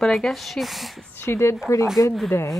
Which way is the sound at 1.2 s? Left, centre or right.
Left.